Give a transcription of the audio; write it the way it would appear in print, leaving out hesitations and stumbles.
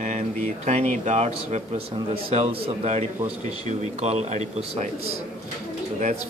And the tiny dots represent the cells of the adipose tissue we call adipocytes. So that's